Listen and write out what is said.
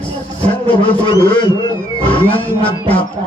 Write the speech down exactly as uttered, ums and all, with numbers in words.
ಸಂಘ ಬಯಸುವುದು ನನ್ನಂತ.